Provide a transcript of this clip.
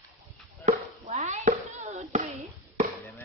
One, two, three.